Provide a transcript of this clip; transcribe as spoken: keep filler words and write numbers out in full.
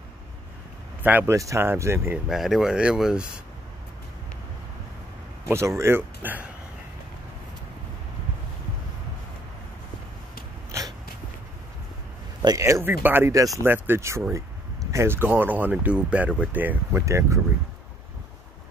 Fabulous times in here, man. It was, it was, was a, it, like everybody that's left Detroit has gone on and do better with their, with their career.